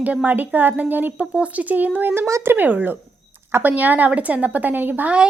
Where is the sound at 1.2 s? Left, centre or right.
Centre.